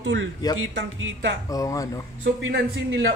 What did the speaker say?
Tol, kitang-kita. Oo nga, no? So pinansin nila.